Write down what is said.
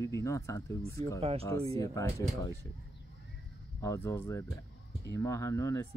بینون چند تا روز کار. 35 تا. 35 تا کار شد. آجر زده. ایما هم نونستیم.